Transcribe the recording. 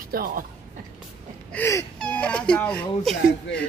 Store. Yeah, I got roadside.